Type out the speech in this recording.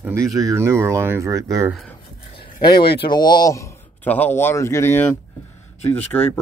And these are your newer lines right there. Anyway, to the wall, to how water's getting in. See the scraper?